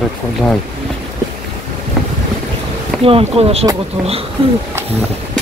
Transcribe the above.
Rekao daj. Joj, konačno gotovo.